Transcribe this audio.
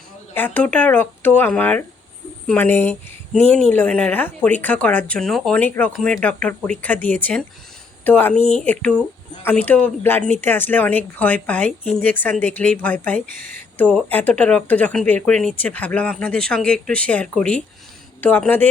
এতটা রক্ত আমার মানে নিয়ে নিল এনারা পরীক্ষা করার জন্য। অনেক রকমের ডক্টর পরীক্ষা দিয়েছেন। তো আমি তো ব্লাড নিতে আসলে অনেক ভয় পাই, ইঞ্জেকশান দেখলেই ভয় পাই। তো এতটা রক্ত যখন বের করে নিচ্ছে, ভাবলাম আপনাদের সঙ্গে একটু শেয়ার করি। তো আপনাদের।